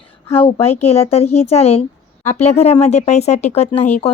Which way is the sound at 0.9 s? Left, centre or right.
Left.